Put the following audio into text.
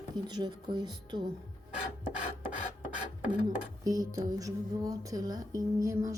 I drzewko jest tu. No i to już by było tyle i nie ma.